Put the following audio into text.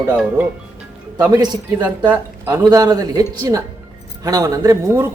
ಅವರು ತಮಗೆ ಸಿಕ್ಕಿದಂಥ ಅನುದಾನದಲ್ಲಿ ಹೆಚ್ಚಿನ ಹಣವನ್ನು, ಅಂದರೆ 3.